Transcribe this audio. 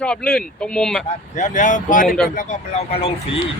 ชอบลื่นตรงมุมอ่ะ เดี๋ยวพอนี่ปุ๊บแล้วก็เรามาลงสีอีก